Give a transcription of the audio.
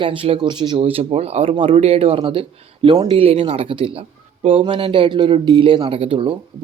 കാൻസലോയെ കുറിച്ച് ചോദിച്ചപ്പോൾ അവർ മറുപടിയായിട്ട് പറഞ്ഞത് ലോൺ ഡീൽ ഇനി നടക്കത്തില്ല, പെർമനൻ്റ് ആയിട്ടുള്ളൊരു ഡീലേ നടക്കത്തുള്ളൂ.